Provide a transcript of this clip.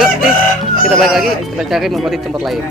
Yuk, nih, kita balik lagi, kita cari merpati di tempat lain.